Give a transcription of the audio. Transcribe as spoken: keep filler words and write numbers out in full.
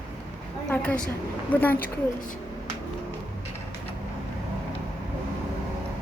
Arkadaşlar, buradan çıkıyoruz.